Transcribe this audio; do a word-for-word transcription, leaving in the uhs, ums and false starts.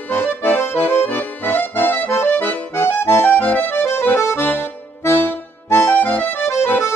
(no speech)